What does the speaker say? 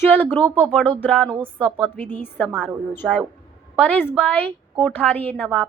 Group વડોદરાનો શપથવિધિ સમારોહ યોજાયો. પરેશભાઈ કોઠારીએ નવા